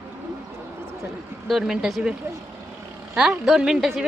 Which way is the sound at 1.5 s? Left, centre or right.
Centre.